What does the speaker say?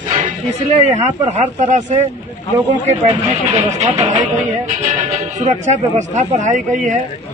इसलिए यहाँ पर हर तरह से लोगों के बैठने की व्यवस्था बढ़ाई गई है, सुरक्षा व्यवस्था बढ़ाई गई है।